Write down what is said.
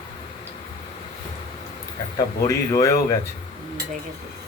একটা বড়ি রয়েও গেছে। দেখেছি।